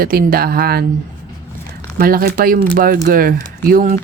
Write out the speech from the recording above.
Sa tindahan. Malaki pa yung burger. Yung